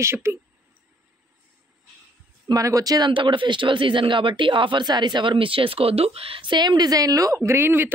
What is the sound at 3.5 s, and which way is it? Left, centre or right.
Speech, right.